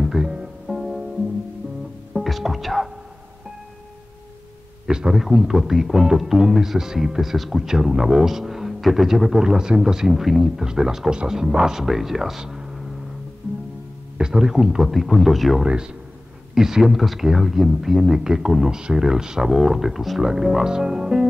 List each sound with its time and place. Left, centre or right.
0.0 s music: centre
2.1 s music: centre
4.8 s a sound: centre
5.2 s speech: centre
14.1 s speech: centre
15.6 s speech: centre